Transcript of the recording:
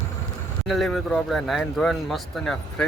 Finally મિત્રો, આપણે nine ધોઈને મસ્ત ને.